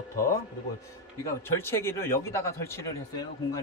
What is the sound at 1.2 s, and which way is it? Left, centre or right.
A man's voice, centre.